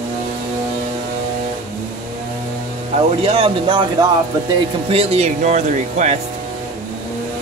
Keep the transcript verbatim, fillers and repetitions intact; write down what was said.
I would yell them to knock it off, but they completely ignore the request.